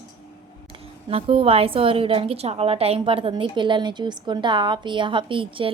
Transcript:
నాకు voice over ఇవ్వడానికి చాలా టైం పడుతుంది. పిల్లల్ని చూసుకుంటూ ఆపి ఆపి ఇచ్చే.